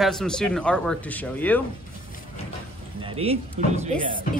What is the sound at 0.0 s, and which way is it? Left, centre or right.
Speech, centre.